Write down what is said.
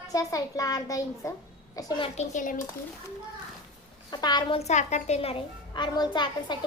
च्या साईडला अर्धा इंच असे मार्किंग केले मी तीन. आता आर्मोलचा आकार देणार आहे. आर्मोलचा आकारसाठी.